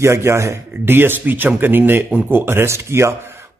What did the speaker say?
किया गया है। डीएसपी चमकनी ने उनको अरेस्ट किया।